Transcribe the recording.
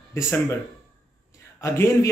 December. Again, we